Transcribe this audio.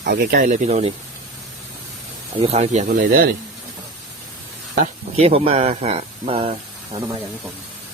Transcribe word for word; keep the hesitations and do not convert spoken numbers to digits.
เอาใกล้ๆเลยพี่น้องนี่ เอาอยู่ข้างเถียงคนเลยเด้อนี่ ไปโอเคผมมาหามาหาหน่อไม้กันครับผม